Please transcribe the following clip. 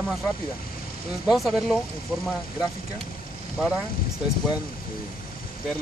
Más rápida. Entonces vamos a verlo en forma gráfica para que ustedes puedan ver.